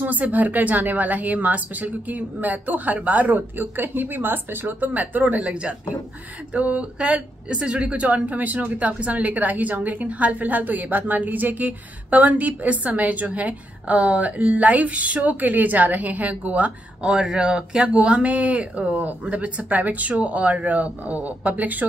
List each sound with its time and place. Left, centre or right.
0.0 s speech: right
17.0 s speech: centre; by 21.8 s right